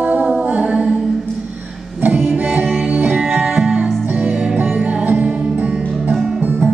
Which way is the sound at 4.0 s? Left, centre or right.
Right.